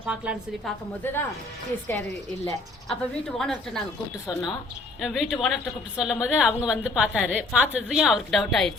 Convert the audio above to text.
பார்க்கலான்னு சொல்லி பார்க்கும்போது தான் கீ ஸ்கேர் இல்லை. அப்போ வீட்டு ஓனர்கிட்ட நாங்கள் கூப்பிட்டு சொன்னோம். வீட்டு ஓனர்கிட்ட கூப்பிட்டு சொல்லும் போது அவங்க வந்து பார்த்தாரு. பார்த்ததையும் அவருக்கு டவுட் ஆயிடுச்சு.